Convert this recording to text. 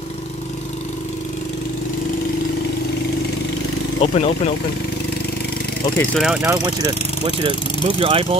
Open, open, open. Okay, so now I want you to move your eyeball.